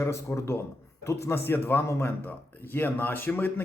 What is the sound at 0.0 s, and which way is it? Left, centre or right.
Speech, left.